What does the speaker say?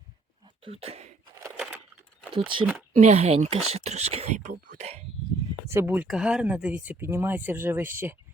А тут ще м'ягенька, ще трошки хай побуде. Цибулька гарна, дивіться, піднімається вже вище.